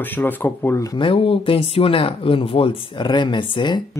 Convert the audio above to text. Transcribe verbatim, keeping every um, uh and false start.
Osciloscopul meu, tensiunea în volți R M S.